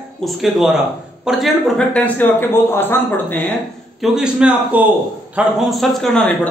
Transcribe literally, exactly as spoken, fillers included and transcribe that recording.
उसके द्वारा। Present perfect tense के वाक्य बहुत आसान पड़ते हैं क्योंकि इसमें आपको third form search करना नहीं पड़ता।